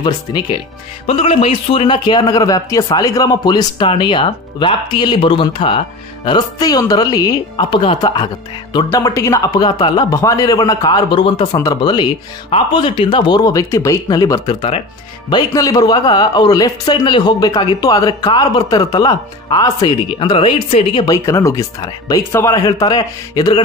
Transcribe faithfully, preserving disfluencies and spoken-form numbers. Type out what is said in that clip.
ವಿವರಿಸ್ತೀನಿ ಕೇಳಿ ಬಂಧುಗಳೇ. ಮೈಸೂರಿನ ಕೆ ಆರ್ ನಗರ ವ್ಯಾಪ್ತಿಯ ಸಾಲಿಗ್ರಾಮ ಪೊಲೀಸ್ ಠಾಣೆಯ ವ್ಯಾಪ್ತಿಯಲ್ಲಿ ಬರುವಂತಹ ರಸ್ತೆಯೊಂದರಲ್ಲಿ ಅಪಘಾತ ಆಗುತ್ತೆ. ದೊಡ್ಡ ಮಟ್ಟಿಗಿನ ಅಪಘಾತ ಅಲ್ಲ. ಭವಾನಿ ರೇವಣ್ಣ ಕಾರ್ ಬರುವಂತ ಸಂದರ್ಭದಲ್ಲಿ ಆಪೋಸಿಟ್ ಇಂದ ಓರ್ವ ವ್ಯಕ್ತಿ ಬೈಕ್ನಲ್ಲಿ ಬರ್ತಿರ್ತಾರೆ. ಬೈಕ್ನಲ್ಲಿ ಬರುವಾಗ ಅವರು ಲೆಫ್ಟ್ ಸೈಡ್ನಲ್ಲಿ ಹೋಗಬೇಕಾಗಿತ್ತು, ಆದರೆ ಕಾರ್ ಬರ್ತಾ ಇರುತ್ತಲ್ಲ ಆ ಸೈಡಿಗೆ, ಅಂದ್ರೆ ರೈಟ್ ಸೈಡಿಗೆ ಬೈಕ್ ಅನ್ನು ನುಗ್ಗಿಸ್ತಾರೆ. ಬೈಕ್ ಸವಾರ ಹೇಳ್ತಾರೆ, ಎದುರುಗಡೆ.